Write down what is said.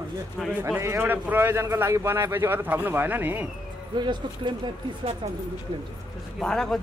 होइन, एउटा प्रयोजनको लागि बनाएपछि अरू थप्नु भएन नि। यो यसको क्लेम चाहिँ 30 लाख चाहन्छु क्लेम चाहिँ। भाडा कति?